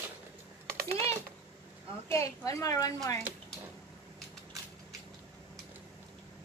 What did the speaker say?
See? Okay, one more, one more.